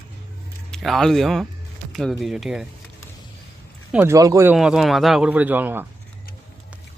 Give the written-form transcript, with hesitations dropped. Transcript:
আলু দিও, হ্যাঁ আলু দিয়েছো, ঠিক আছে। ও জল করে দেবো মা, তোমার মাথার উপরে জল মা।